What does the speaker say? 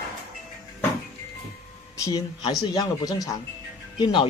拼还是一样的不正常，电脑。